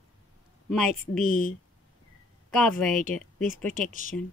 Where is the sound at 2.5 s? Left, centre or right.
Centre.